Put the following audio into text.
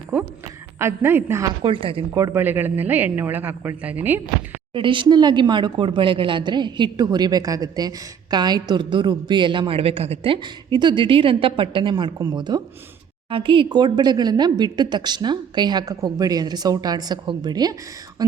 ಅದನ್ನ ಇದನ್ನ ಹಾಕ್ಕೊಳ್ತಾ ಇದ್ದೀನಿ. ಕೋಡ್ಬಳೆಗಳನ್ನೆಲ್ಲ ಎಣ್ಣೆ ಒಳಗೆ ಹಾಕ್ಕೊಳ್ತಾ ಇದ್ದೀನಿ. ಟ್ರೆಡಿಷ್ನಲ್ ಆಗಿ ಮಾಡೋ ಕೋಡ್ಬಳೆಗಳಾದರೆ ಹಿಟ್ಟು ಹುರಿಬೇಕಾಗುತ್ತೆ, ಕಾಯಿ ತುರಿದು ರುಬ್ಬಿ ಎಲ್ಲ ಮಾಡಬೇಕಾಗತ್ತೆ. ಇದು ದಿಢೀರಂತ ಪಟ್ಟನೆ ಮಾಡ್ಕೊಬೋದು. ಹಾಗೆ ಈ ಕೋಡ್ಬಳೆಗಳನ್ನು ಬಿಟ್ಟ ತಕ್ಷಣ ಕೈ ಹಾಕಕ್ಕೆ ಹೋಗಬೇಡಿ, ಅಂದರೆ ಸೌಟು ಆಡ್ಸೋಕ್ಕೆ ಹೋಗಬೇಡಿ. ಒಂದು.